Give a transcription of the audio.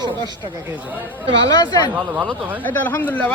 110 টাকা কেজি। ভালো আছেন? ভালো ভালো তো ভাই। এই তো আলহামদুলিল্লাহ।